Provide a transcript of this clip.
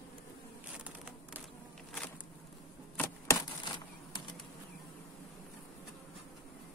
(no speech)